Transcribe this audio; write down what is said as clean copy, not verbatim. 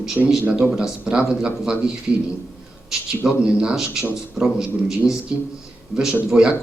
Uczynić dla dobra sprawy, dla powagi chwili. Czcigodny nasz ksiądz proboszcz Grudziński wyszedł wojaku.